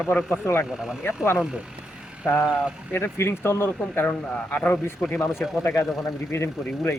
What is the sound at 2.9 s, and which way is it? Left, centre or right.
Speech, left.